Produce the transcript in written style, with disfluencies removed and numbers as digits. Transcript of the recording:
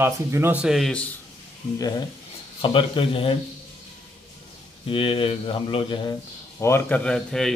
काफ़ी दिनों से इस जो है ख़बर को जो है ये हम लोग जो है गौर कर रहे थे।